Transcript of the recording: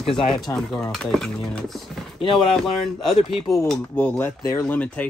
Because I have time to go around faking units. You know what I've learned? Other people will let their limitations.